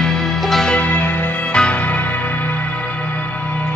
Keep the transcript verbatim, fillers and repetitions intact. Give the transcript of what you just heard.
(no speech)